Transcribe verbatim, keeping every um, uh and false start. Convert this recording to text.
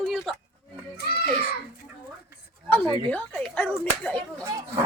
Yuta. Amo diha kay aron ni kay.